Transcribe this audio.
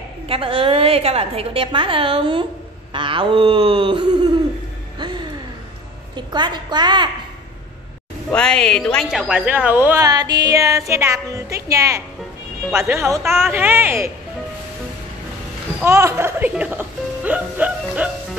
Các bạn ơi, các bạn thấy có đẹp mắt không? À, thích quá, thích quá. Uầy, Tú Anh chở quả dưa hấu đi xe đạp thích nha. Quả dưa hấu to thế. Ôi.